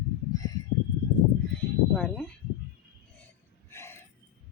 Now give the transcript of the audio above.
பாருங்க.